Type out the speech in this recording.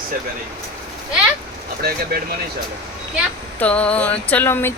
છે બેન. હે? આપણે કે બેડમાં નહીં ચાલે. ક્યાં? તો ચલો.